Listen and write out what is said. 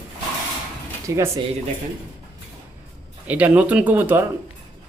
ঠিক আছে, এই যে দেখেন, এটা নতুন কবুতর।